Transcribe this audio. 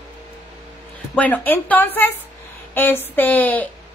Bueno, entonces,